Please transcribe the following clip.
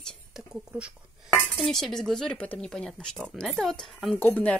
Такую кружку. Они все без глазури, поэтому непонятно что. Это вот ангобная